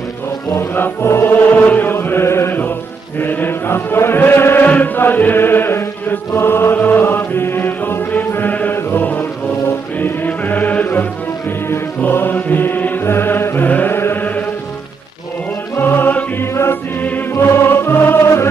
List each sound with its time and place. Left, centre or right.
0.5 s music: left
3.2 s chant: left
8.7 s music: left
12.0 s mantra: left
13.7 s chant: left
13.9 s mantra: left
15.7 s music: left